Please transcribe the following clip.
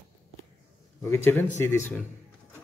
Okay children, see this one.